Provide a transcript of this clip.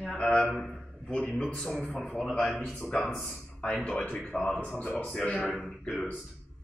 Wo die Nutzung von vornherein nicht so ganz eindeutig war. Das haben sie auch sehr schön gelöst.